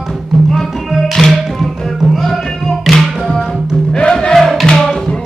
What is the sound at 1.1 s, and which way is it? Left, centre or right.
Music, centre.